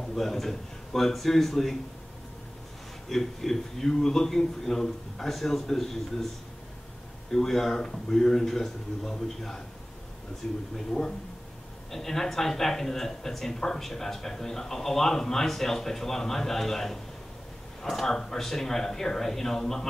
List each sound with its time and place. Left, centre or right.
0.1 s a man's voice: centre
3.1 s a man's voice: centre
7.2 s speech: centre